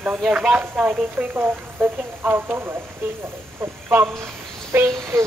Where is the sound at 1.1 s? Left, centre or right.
Right.